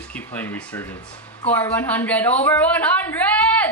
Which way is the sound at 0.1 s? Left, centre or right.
Centre.